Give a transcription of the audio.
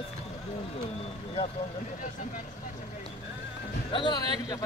Bir hafta 10 gün. Ben araya gideceğim.